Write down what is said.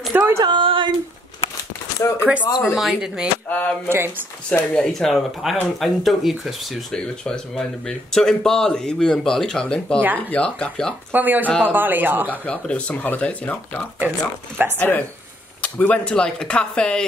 Story time! So Crisps reminded me. James. Same, yeah, eating out of a... I don't eat crisps usually, which was reminded me. So in Bali, we were in Bali travelling. Bali, yeah, gap year. When we always talk about Bali, yeah. Gap year, but it was summer holidays, you know, yeah, gap year. The best time. Anyway, we went to like a cafe.